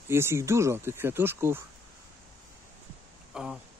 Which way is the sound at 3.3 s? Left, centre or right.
Centre.